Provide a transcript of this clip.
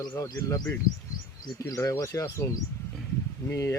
जिल्हा बीड येथील रहिवासी असून मी.